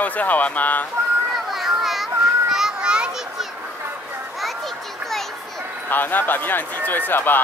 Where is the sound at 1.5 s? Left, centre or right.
Centre.